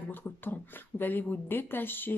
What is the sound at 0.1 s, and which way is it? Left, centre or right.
Speech, left.